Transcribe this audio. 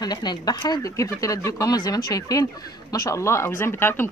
اللي إحنا نذبحها. جبت 3 ديوك زي ما أنتم شايفين ما شاء الله، أوزان بتاعتهم.